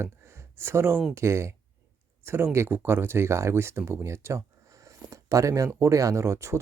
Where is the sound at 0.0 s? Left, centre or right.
Right.